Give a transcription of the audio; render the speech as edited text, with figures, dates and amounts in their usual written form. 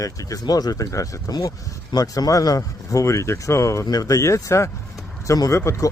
Як тільки зможу і так далі. Тому максимально говоріть, якщо не вдається, в цьому випадку.